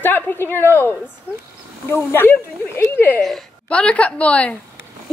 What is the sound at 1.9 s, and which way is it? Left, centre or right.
Speech, left.